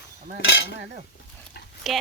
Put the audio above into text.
เอามาเร็ว เอามาเร็ว แกะ